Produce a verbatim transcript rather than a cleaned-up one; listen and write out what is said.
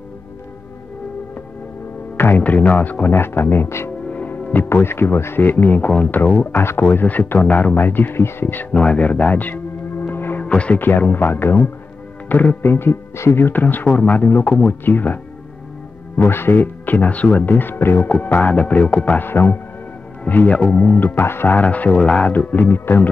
Cá entre nós, honestamente, depois que você me encontrou, as coisas se tornaram mais difíceis, não é verdade? Você que era um vagão, de repente se viu transformado em locomotiva. Você que na sua despreocupada preocupação via o mundo passar a seu lado, limitando